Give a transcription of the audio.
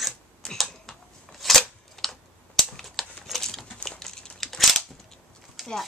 Yeah.